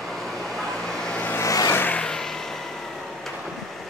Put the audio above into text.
(no speech)